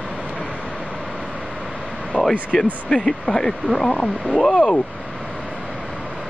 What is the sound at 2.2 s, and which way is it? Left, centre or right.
Vehicle, centre.